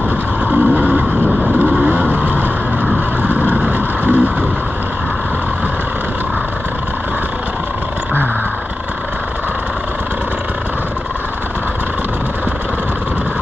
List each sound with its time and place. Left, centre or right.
0.5 s vehicle: right